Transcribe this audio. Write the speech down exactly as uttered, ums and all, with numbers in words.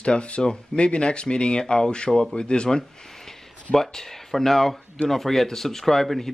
Stuff. So maybe next meeting I'll show up with this one. But for now, do not forget to subscribe and hit